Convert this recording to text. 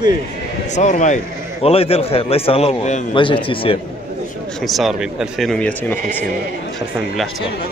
49. والله يدير الخير، الله يسهل الأمور، الله يجيب التيسير. 45 2250 خرفان ملاح تبارك.